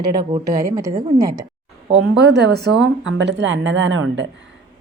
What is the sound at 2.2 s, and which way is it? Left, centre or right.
A woman's voice, right.